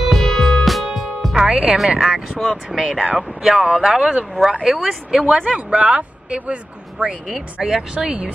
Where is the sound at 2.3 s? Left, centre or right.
Centre.